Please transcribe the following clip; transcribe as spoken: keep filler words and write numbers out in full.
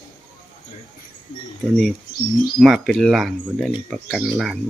ตัวนี้มาเป็นล้านคนได้นี่ประกันล้าน